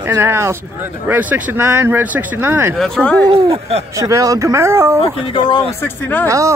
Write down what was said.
In the house. Red 69, red 69. That's right. Ooh, Chevelle and Camaro. How can you go wrong with 69? Oh.